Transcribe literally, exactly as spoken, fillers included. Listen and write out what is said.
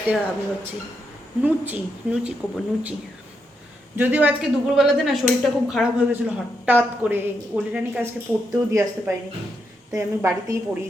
হবে হচ্ছে লুচি, লুচি করবো লুচি। যদিও আজকে দুপুরবেলাতে না শরীরটা খুব খারাপ হয়ে গেছিলো হঠাৎ করে, অলিরানিকে আজকে পড়তেও দিয়ে আসতে পারিনি, তাই আমি বাড়িতেই পড়িয়ে।